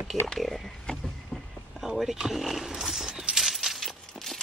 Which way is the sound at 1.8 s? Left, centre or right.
Centre.